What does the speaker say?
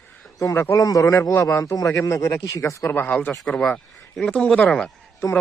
তোমরা কলম ধরনের পোলাবান, তোমরা কেমনে কইরা কৃষি কাজ করবা, হাল চাষ করবা, এগুলো তোমাকে ধরা না। তোমরা।